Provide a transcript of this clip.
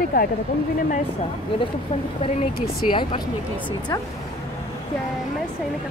Οι κατακόμβοι είναι μέσα. Δηλαδή αυτό που φαίνεται εκεί πέρα είναι η εκκλησία, υπάρχει μια εκκλησίτσα και μέσα είναι.